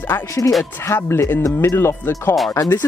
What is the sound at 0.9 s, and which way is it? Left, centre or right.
Speech, left.